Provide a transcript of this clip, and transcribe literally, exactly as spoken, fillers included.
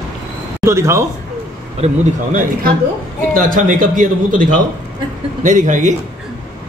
तो दिखाओ, अरे मुंह दिखाओ ना, इतना, इतना अच्छा मेकअप किया तो मुंह तो दिखाओ। नहीं दिखाएगी?